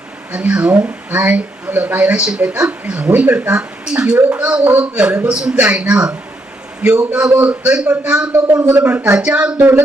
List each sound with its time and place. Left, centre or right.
0.3 s speech: centre
8.4 s speech: right
8.6 s speech: right
9.1 s speech: centre